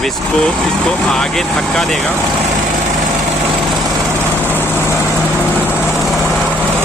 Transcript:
इसको आगे धक्का देगा।